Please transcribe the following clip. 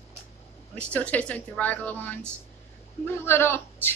They still taste like the regular ones. A little.